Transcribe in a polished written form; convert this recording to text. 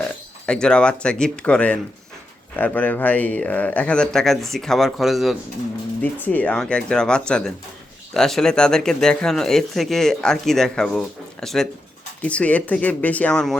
একজোড়া বাচ্চা গিফট করেন, তারপরে ভাই 1000 টাকা দিচ্ছি, খাবার খরচ দিচ্ছি, আমাকে একজোড়া বাচ্চা দেন। তো আসলে তাদেরকে দেখানো, এর থেকে আর কি দেখাবো, আসলে কিছু এর থেকে বেশি আমার মনে।